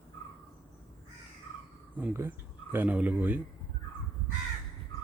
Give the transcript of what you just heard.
നമുക്ക് പേനോവിൽ പോയി.